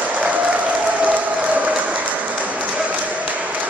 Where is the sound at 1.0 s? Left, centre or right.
Right.